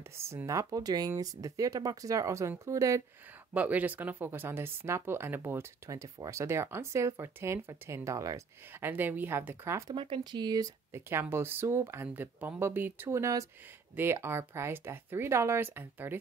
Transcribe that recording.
The Snapple drinks, the theater boxes are also included, but we're just going to focus on the Snapple and the Bolt 24. So they are on sale for 10 for $10. And then we have the Kraft mac and cheese, the Campbell soup, and the Bumblebee tunas. They are priced at $3.33.